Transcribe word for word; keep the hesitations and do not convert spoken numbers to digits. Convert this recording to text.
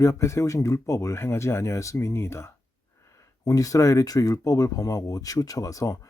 앞에 세우신 율법을 행하지 아니하였음이니이다. 온 이스라엘이 주의 율법을 범하고 치우쳐가서.